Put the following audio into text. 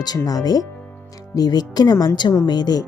చున్నావే, నీవెక్కిన మంచము మీదే.